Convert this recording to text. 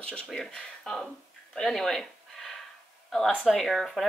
It's just weird. But anyway, last night or whatever.